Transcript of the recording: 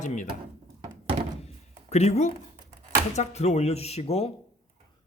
그리고 살짝 들어 올려주시고.